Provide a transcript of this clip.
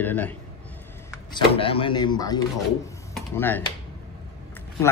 Đây này, xong để mấy anh em bảo vô thủ cái này.